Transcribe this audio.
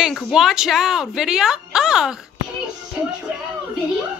Watch out, Vidia! Ugh! Vidia?